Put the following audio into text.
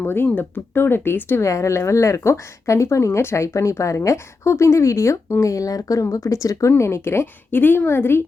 போது இந்த புட்டோட டேஸ்ட்டு வேறு லெவலில் இருக்கும். கண்டிப்பாக நீங்கள் ட்ரை பண்ணி பாருங்கள். ஹோப் இந்த வீடியோ உங்கள் எல்லாருக்கும் ரொம்ப பிடிச்சிருக்குன்னு நினைக்கிறேன். இதே மாதிரி.